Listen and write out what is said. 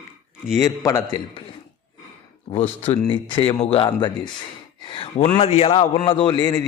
ఏర్పడ తెలిపి వస్తు నిశ్చయముగా అందజేసి ఉన్నది ఎలా ఉన్నదో లేనిది.